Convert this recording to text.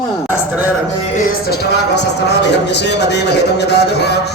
స్త్రేరంగైస్తుష్టవాగోసస్తనోభిహం యశేమ దేవహితం యదాజుః.